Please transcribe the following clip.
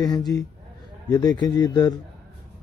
हैं जी। ये देखें जी इधर।